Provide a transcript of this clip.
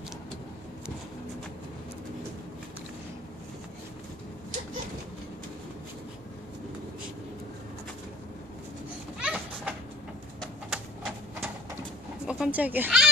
깜짝이야.